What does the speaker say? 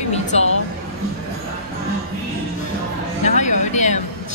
玉米粥，然后有一点。